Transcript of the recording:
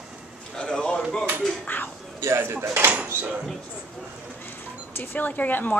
I got all about. Ow. Yeah, I did that too, so. Do you feel like you're getting more?